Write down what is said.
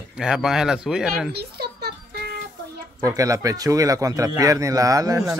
Esas van a ser las suyas, Ren. Permiso, papá, voy a Porque la pechuga y la contrapierna y la ala es la